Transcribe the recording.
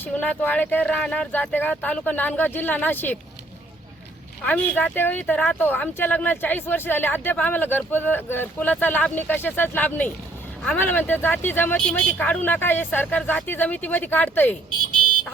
शिवनाथ वाळेकर, राहणार जातेगाव, तालुका नांदगाव, जिल्हा नाशिक. आम्ही जातेगाव इथं राहतो. आमच्या लग्नाला 40 वर्ष झाले, अद्याप आम्हाला घरकुलाचा लाभ नाही, कशाचाच लाभ नाही. आम्हाला म्हणते जाती जमातीमध्ये काढू नका, हे सरकार जाती जमितीमध्ये काढतंय.